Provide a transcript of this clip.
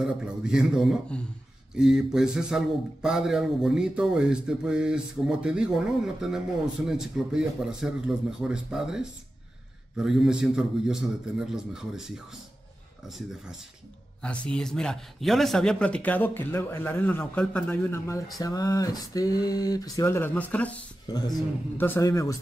Aplaudiendo, ¿no? Y pues es algo padre, algo bonito, pues como te digo, ¿no? No tenemos una enciclopedia para ser los mejores padres, pero yo me siento orgulloso de tener los mejores hijos, así de fácil. Así es, mira, yo les había platicado que luego en la Arena Naucalpan hay una madre que se llama Festival de las Máscaras. Entonces a mí me gusta.